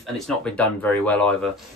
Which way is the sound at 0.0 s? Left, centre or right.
Centre.